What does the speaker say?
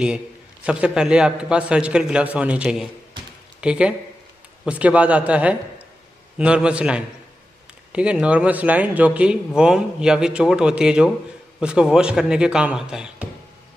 लिए सबसे पहले आपके पास सर्जिकल ग्लव्स होने चाहिए, ठीक है। उसके बाद आता है नॉर्मल सलाइन, ठीक है। नॉर्मल सलाइन जो कि वॉर्म या फिर चोट होती है जो, उसको वॉश करने के काम आता है।